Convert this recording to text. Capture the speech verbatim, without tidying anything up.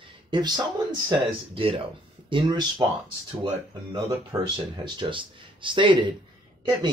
If someone says ditto in response to what another person has just stated, it means